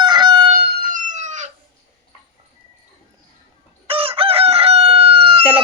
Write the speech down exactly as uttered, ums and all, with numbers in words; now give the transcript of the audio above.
ચલો.